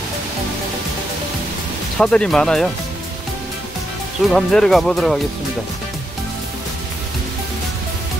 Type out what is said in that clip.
차들이 많아요. 쭉 한번 내려가 보도록 하겠습니다.